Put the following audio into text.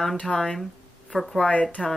Downtime, for quiet time.